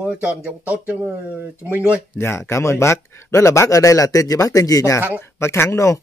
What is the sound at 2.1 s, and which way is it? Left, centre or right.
Speech, left.